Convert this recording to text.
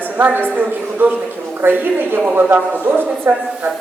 Національної спілки художників України є молода художниця.